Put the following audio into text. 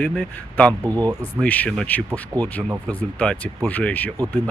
Там було знищено чи пошкоджено в результаті пожежі.